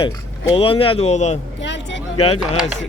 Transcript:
Oğlan nerede oğlan? Gelecek. Geldi. Ha,